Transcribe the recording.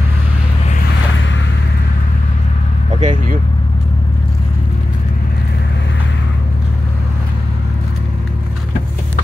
Okay, you.